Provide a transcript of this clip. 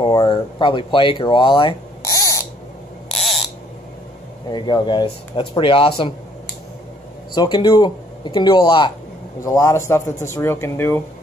For probably pike or walleye. There you go, guys. That's pretty awesome. So it can do a lot. There's a lot of stuff that this reel can do.